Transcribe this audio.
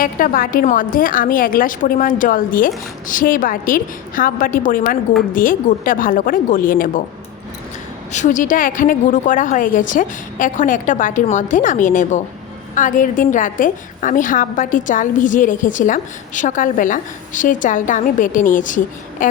একটা বাটির মধ্যে আমি এক গ্লাস পরিমাণ জল দিয়ে সেই বাটির হাফ বাটি পরিমাণ গুড় দিয়ে গুড়টা ভালো করে গলিয়ে নেব। সুজিটা এখানে গুঁড়ো করা হয়ে গেছে, এখন একটা বাটির মধ্যে নামিয়ে নেব। আগের দিন রাতে আমি হাফ বাটি চাল ভিজিয়ে রেখেছিলাম, সকালবেলা সেই চালটা আমি বেটে নিয়েছি।